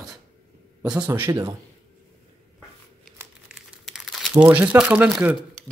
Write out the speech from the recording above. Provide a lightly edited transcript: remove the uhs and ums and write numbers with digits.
Bah ça, c'est un chef-d'œuvre. Bon, j'espère quand même que